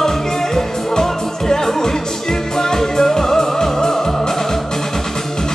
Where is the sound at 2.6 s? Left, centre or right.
Centre.